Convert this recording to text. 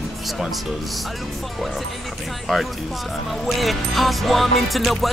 Sponsors who are having parties and Heartwarming to know.